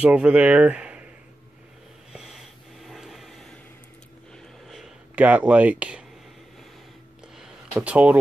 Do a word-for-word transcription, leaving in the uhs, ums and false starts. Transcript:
Over there. Got like a total.